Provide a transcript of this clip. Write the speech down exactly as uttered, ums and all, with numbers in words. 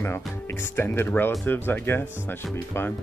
You know, extended relatives, I guess. That should be fun.